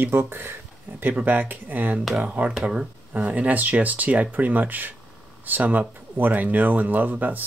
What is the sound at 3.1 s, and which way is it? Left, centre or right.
Speech, right.